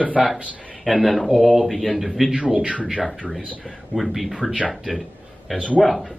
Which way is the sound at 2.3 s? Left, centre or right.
Centre.